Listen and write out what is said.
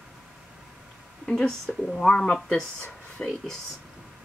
And just warm up this face.